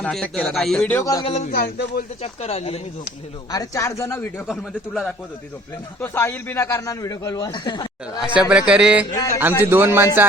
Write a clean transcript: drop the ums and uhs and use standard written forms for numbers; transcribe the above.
Video call केला तर सांगतो, बोलतो चक्कर आली. अरे, चार जण व्हिडिओ कॉल मध्ये तुला दाखवत होती झोपले. तो साहिल बिना कारणान व्हिडिओ कॉल. अशा प्रकारे आमची दोन माणसं.